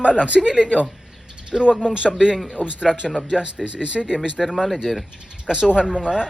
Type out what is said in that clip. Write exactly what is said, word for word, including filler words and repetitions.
Lang, singilin nyo. Pero wag mong sabihin obstruction of justice. Eh sige, Mister Manager, kasuhan mo nga.